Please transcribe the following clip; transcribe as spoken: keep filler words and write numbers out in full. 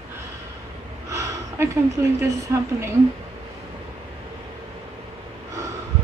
I can't believe this is happening.